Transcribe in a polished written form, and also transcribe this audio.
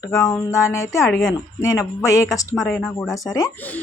ఉందా అని అయితే అడిగాను నేను. ఏ కస్టమర్ అయినా కూడా సరే.